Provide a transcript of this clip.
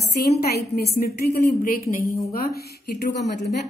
Same type में symmetrically break नहीं होगा। हिट्रो का मतलब है।